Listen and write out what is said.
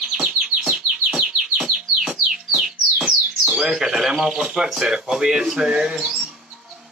Pues que tenemos, por suerte, el hobby ese.